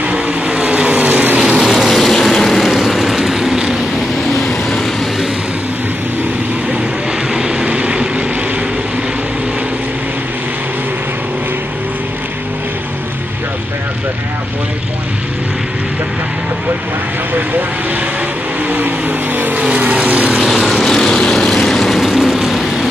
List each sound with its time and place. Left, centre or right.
0.1 s vehicle: right
1.4 s vehicle: centre
1.7 s vehicle: centre
4.5 s vehicle: centre
7.3 s vehicle: right
18.7 s vehicle: right
20.4 s vehicle: centre
22.1 s vehicle: centre